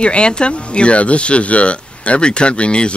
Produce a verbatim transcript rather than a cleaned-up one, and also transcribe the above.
Your anthem? Your Yeah, this is uh, every country needs.